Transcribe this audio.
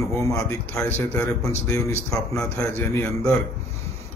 Home આદિ થાય છે ત્યારે પંચદેવની સ્થાપના થાય, જેની અંદર.